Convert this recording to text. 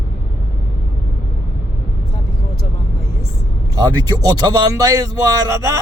Tabii ki otobandayız. Tabii ki otobandayız bu arada.